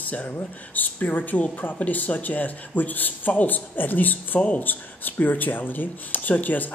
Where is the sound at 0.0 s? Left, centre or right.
Left.